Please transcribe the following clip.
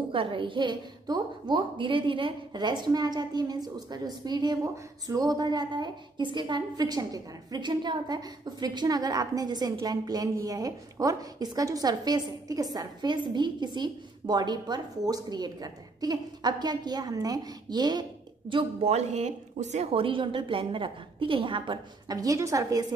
कर रही है तो वो धीरे धीरे रेस्ट में आ जाती है, मीन्स उसका जो स्पीड है वो स्लो होता जाता है। किसके कारण? फ्रिक्शन के कारण। फ्रिक्शन क्या होता है? तो फ्रिक्शन अगर आपने जैसे इंक्लाइन प्लेन लिया है और इसका जो सरफेस है, ठीक है, सरफेस भी किसी बॉडी पर फोर्स क्रिएट करता है, ठीक है। अब क्या किया हमने, ये जो बॉल है उसे हॉरिजॉन्टल प्लेन में रखा, ठीक है, यहाँ पर। अब ये जो सरफेस है।